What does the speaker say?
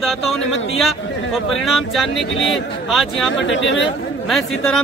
दाताओं ने मत दिया और परिणाम जानने के लिए आज यहाँ पर डटे हुए। मैं सीताराम।